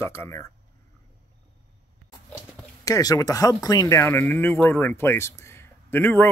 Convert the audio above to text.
Stuck on there. Okay, so with the hub cleaned down and the new rotor in place, the new